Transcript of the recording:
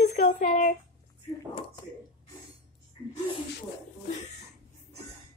Go Feather.